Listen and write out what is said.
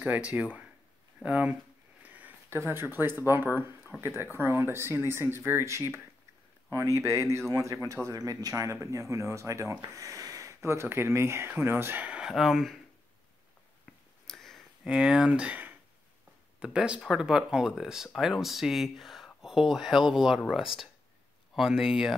Guy too. Definitely have to replace the bumper or get that chromed. I've seen these things very cheap on eBay, and these are the ones that everyone tells me they're made in China, but you know, who knows? I don't. It looks okay to me. Who knows? And the best part about all of this, I don't see a whole hell of a lot of rust on the